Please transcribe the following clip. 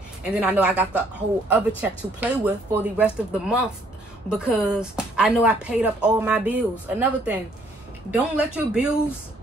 And then I know I got the whole other check to play with for the rest of the month because I know I paid up all my bills. Another thing, don't let your bills